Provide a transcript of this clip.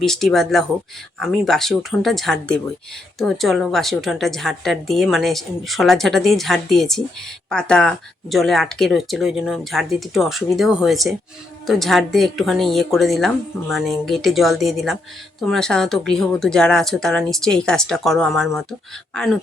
বৃষ্টি বাদলা হোক, আমি বাসি উঠোনটা ঝাড় দেবই। তো চলো বাসি উঠোনটা ঝাড় টাড় দিয়ে, মানে শলার ঝাঁটা দিয়ে ঝাড় দিয়েছি, পাতা জলে আটকে রয়েছিলো, ওই জন্য ঝাড় দিতে একটু অসুবিধাও হয়েছে। তো ঝাড় দিয়ে একটুখানি ইয়ে করে দিলাম, মানে গেটে জল দিয়ে দিলাম। তোমরা সাধারণত গৃহবধূ যারা আছো তারা নিশ্চয়ই এই কাজটা করো আমার মতো। আর।